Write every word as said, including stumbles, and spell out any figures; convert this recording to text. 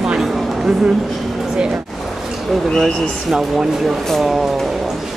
Money. Mm-hmm. Oh, the roses smell wonderful.